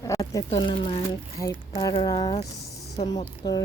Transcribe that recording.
At ito naman ay para sa motor.